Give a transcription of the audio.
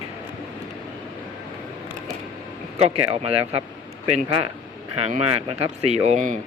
ก็แกะออกมาแล้วครับ เป็นพระหางหมากนะครับ4องค์